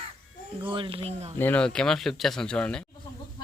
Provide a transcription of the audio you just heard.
Gold ring. నేను camera flip చేస్తాను చూడండి.